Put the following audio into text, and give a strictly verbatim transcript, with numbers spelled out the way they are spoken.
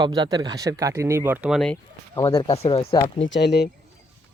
সব জাতের ঘাসের কাটিংই বর্তমানে আমাদের কাছে রয়েছে। আপনি চাইলে।